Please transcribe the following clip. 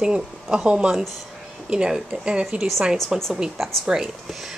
A whole month, you know, and if you do science once a week, that's great.